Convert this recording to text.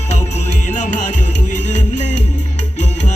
เป่าขลุ่ยแล้วพาเจ้าทุยเดินเล่น ลงพา